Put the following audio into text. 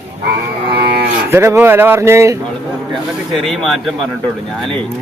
ഇതിനിപ്പോ വില പറഞ്ഞേ? അതൊക്കെ ചെറിയ മാറ്റം പറഞ്ഞിട്ടുള്ളൂ ഞാനേ.